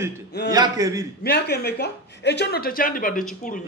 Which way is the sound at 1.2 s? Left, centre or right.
Left.